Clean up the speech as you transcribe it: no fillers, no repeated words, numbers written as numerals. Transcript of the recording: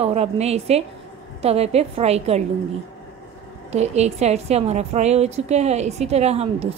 और अब मैं इसे तवे पे फ्राई कर लूँगी। तो एक साइड से हमारा फ्राई हो चुका है। इसी तरह हम दूसरी।